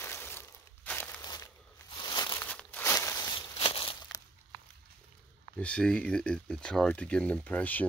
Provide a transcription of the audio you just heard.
You see, it's hard to get an impression.